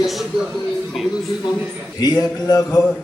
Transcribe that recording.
এই একলা ঘর।